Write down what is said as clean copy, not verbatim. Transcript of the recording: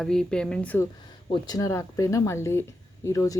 అవి పేమెంట్స్ వచ్చినా రాకపోయినా మళ్ళీ ఈరోజు.